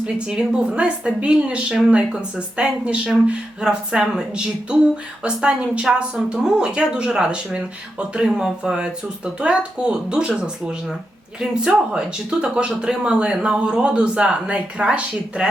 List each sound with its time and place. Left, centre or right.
0.0 s speech: centre